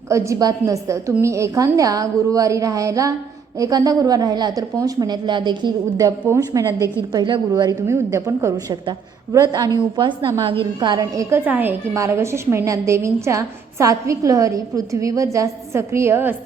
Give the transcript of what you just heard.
अजिबात नसतं. तुम्ही एखादा गुरुवार राहिला तर पौष महिन्यात देखील पहिल्या गुरुवारी तुम्ही उद्यापन करू शकता. व्रत आणि उपासना मागील कारण एकच आहे की मार्गशीर्ष महिन्यात देवींच्या सात्विक लहरी पृथ्वीवर जास्त सक्रिय असतात.